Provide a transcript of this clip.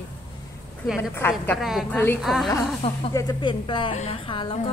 คือมันขัดกับบุคลิกของเรา อยากจะเปลี่ยนแปลงนะคะ แล้วก็